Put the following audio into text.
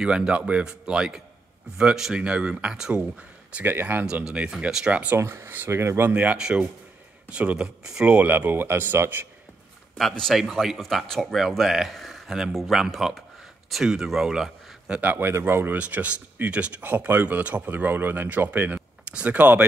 You end up with like virtually no room at all to get your hands underneath and get straps on. So we're going to run the actual sort of the floor level as such at the same height of that top rail there, and then we'll ramp up to the roller. That way the roller is just, you just hop over the top of the roller and then drop in. So the car